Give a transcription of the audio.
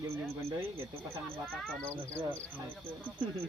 Jungjungkeun deui gitu pasangan bata todong.